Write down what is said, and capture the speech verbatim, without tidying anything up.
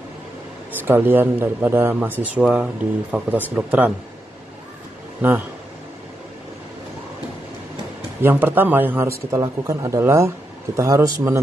Sekalian daripada mahasiswa di Fakultas Kedokteran. Nah, yang pertama yang harus kita lakukan adalah kita harus menentukan